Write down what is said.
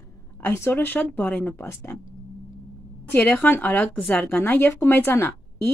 Այս օրը շատ բարենպաստ է։ Երեխան արագ կզարգանա և կմեծանա։